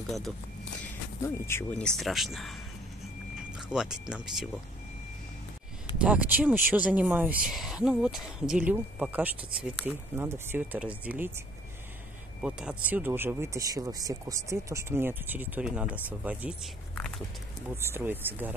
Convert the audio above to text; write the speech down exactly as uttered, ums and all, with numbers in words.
Году. Но ничего не страшно. Хватит нам всего. Так, чем еще занимаюсь? Ну вот, делю пока что цветы. Надо все это разделить. Вот отсюда уже вытащила все кусты. То, что мне эту территорию надо освободить. Тут будут строиться гора.